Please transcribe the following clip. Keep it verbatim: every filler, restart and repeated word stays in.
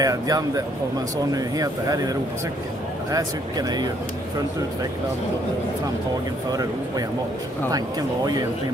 Glädjande att komma en sån nyhet. Det här är en Europacykel. Den här cykeln är ju fullt utvecklad och framtagen för Europa enbart. Ja. Tanken var ju egentligen.